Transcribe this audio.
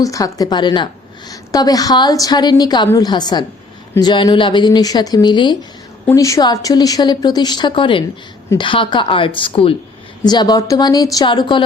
থাকতে পারে না। তবে হাল ছাড়েননি কামরুল হাসান। জয়নুল আবেদিনের সাথে মিলে 1948 সালে প্রতিষ্ঠা করেন ঢাকা আর্ট স্কুল, যা বর্তমানে চারুকলা।